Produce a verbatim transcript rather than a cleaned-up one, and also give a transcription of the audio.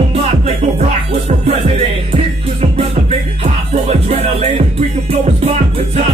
Lock like Barack was for president. Hip cause I'm relevant, hot from adrenaline. Quick to blow a spot with top.